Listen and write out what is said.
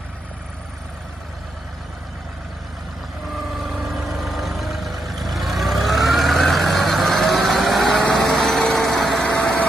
(no speech)